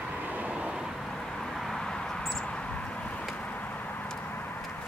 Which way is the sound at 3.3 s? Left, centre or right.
Left.